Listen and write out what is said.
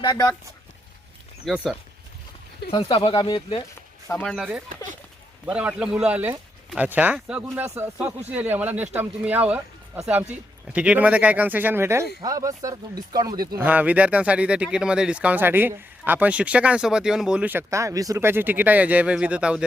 Back back. Yes sir. संस्थापक आम्ही इथले सांभाळणारे. बरं वाटलं मुलं आले. सगुणा सखुशी आली आम्हाला. नेक्स्ट टाइम तुम्ही यावं असं आमची. तिकीटमध्ये काय कन्सेशन भेटेल? हा बस सर, डिस्काउंट मध्ये तुम्हाला. हा, विद्यार्थ्यांसाठी इथे तिकीटमध्ये डिस्काउंटसाठी आपण शिक्षकांसोबत येऊन बोलू शकता. 20 रुपयाची तिकीट आहे या जैवविविधता उद्यान.